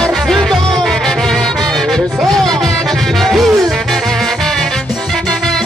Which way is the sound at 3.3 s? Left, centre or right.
Centre.